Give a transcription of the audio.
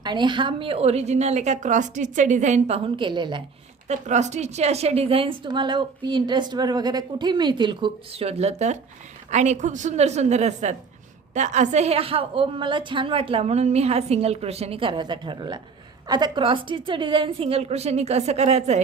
आणि हा मी ओरिजिनल एका क्रॉसस्टिचचं डिझाईन पाहून केलेला आहे. तर क्रॉसस्टिचचे असे डिझाईन्स तुम्हाला पिंटरेस्टवर वगैरे कुठे मिळतील खूप शोधलं तर, आणि खूप सुंदर सुंदर असतात. तर असं हे हा ओम मला छान वाटला म्हणून मी हा सिंगल क्रोशेनी करायचा ठरवला. आता क्रॉसस्टिचचं डिझाईन सिंगल क्रोशेनी कसं करायचं आहे?